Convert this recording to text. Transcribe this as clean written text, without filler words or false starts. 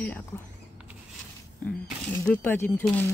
하려고. 물 빠짐 좋은.